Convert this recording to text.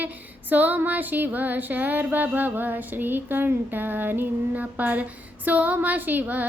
ಸೋಮ ಶಿವ ಶರ್ವಭವ ಶ್ರೀಕಂಠ ನಿನ್ನ ಪಾದ, ಸೋಮ ಶಿವ.